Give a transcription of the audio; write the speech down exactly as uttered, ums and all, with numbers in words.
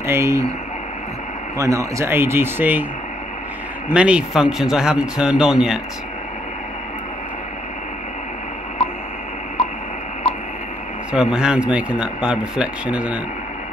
A, why not? Is it A G C? Many functions I haven't turned on yet. Sorry, my hand's making that bad reflection, isn't it?